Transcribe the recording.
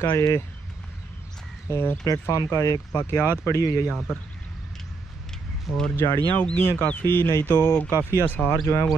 का ये प्लेटफार्म का एक बाक़ियात पड़ी हुई है यहाँ पर, और झाड़ियाँ उग गई हैं काफ़ी, नहीं तो काफ़ी आसार जो हैं वो।